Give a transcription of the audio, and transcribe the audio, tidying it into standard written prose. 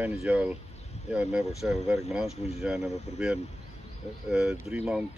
Ja, net wat ik zeg, we werken met handschoentjes aan en we proberen drie man.